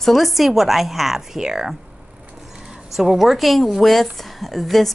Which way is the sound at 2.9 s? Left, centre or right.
Centre.